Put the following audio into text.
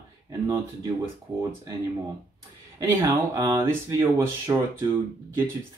and not to deal with cords anymore. Anyhow, this video was short to get you